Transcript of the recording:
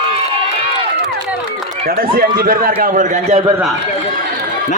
கடைசி 5 பேர் தான் இருக்காங்க போல இருக்கு. 5 பேர் தான்.